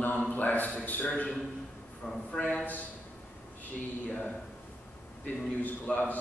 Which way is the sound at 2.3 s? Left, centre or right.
Left.